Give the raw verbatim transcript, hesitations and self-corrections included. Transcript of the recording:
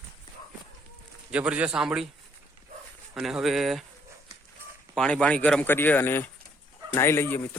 જબરજસ્ત આંબળી. અને હવે પાણી બાણી ગરમ કરીએ અને નાહી લઈએ મિત્રો.